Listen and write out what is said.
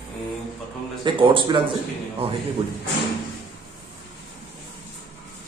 প্ৰথম। এই কৰ্ডছবিলাক যে, অঁ, সেইখিনি কৈ দিম।